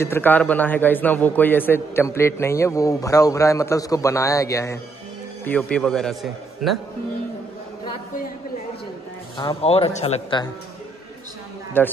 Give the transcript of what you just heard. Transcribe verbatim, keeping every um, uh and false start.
चित्रकार बना है गाइस ना, वो कोई ऐसे टेम्पलेट नहीं है, वो उभरा उभरा है, मतलब उसको बनाया गया है P O P वगैरह से ना। रात को यहाँ पे लाइट जलता है। हाँ, और अच्छा लगता है। दर्शन।